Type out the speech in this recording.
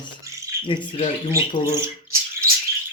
Ekstra yumurta olur.